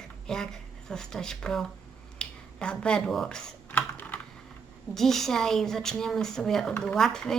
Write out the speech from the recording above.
Jak zostać pro na Bedwars. Dzisiaj zaczniemy sobie od łatwej.